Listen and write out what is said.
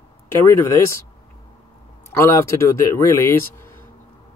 Get rid of this. All I have to do really is